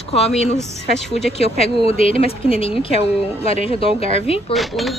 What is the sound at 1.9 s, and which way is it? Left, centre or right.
Speech, left.